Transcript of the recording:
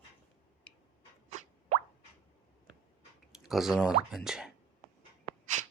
Kazanamadık bence.